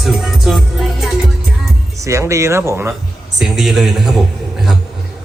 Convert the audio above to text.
เสียงดีนะผมเนาะ เสียงดีเลยนะครับผมนะครับ